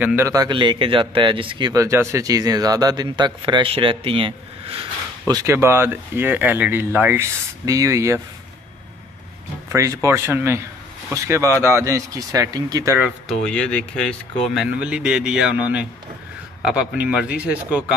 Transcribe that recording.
अंदर तक लेके जाता है, जिसकी वजह से चीज़ें ज़्यादा दिन तक फ्रेश रहती हैं। उसके बाद ये LED lights दी हुई है फ्रिज पोर्शन में। उसके बाद आ जाएं इसकी सेटिंग की तरफ, तो ये देखें इसको मैनुअली दे दिया उन्होंने, आप अपनी मर्ज़ी से इसको।